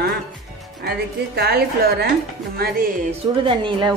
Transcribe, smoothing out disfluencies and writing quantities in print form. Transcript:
அதுக்கு காலிஃப்ளவரை இந்த மாதிரி சுடு தண்ணியில்.